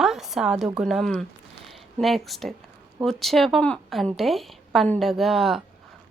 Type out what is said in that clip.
సాధుగుణం. Next, ఉత్సవం అంటే పండగ.